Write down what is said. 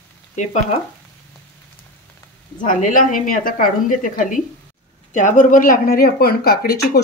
हे पहा, झालेलं आहे. मी आता काढून घेते खाली. त्याबरोबर लागणारी आपण काकडीची.